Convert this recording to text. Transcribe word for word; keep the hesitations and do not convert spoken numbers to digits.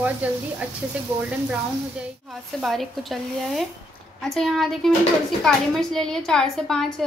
बहुत जल्दी अच्छे से गोल्डन ब्राउन हो जाएगी। हाथ से बारीक कुचल लिया है। अच्छा, यहाँ देखिए मैंने थोड़ी सी काली मिर्च ले ली है, चार से पाँच।